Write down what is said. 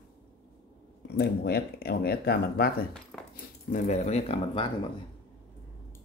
Đây một cái SK mặt vát này. Nên về là con SK mặt vát này bác này.